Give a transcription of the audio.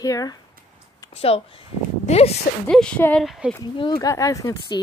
Here. So this shed, if you guys can see,